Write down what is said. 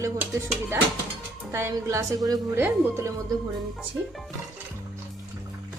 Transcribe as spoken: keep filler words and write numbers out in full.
ভরতে সুবিধা, তাই আমি গ্লাসে করে ভরে বোতলের মধ্যে ভরে নিচ্ছি।